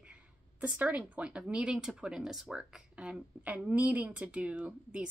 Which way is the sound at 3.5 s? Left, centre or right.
Right.